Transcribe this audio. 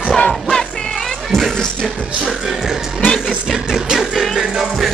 Chrome weapon. Niggas get the trippin', niggas get the giving, and I'm in.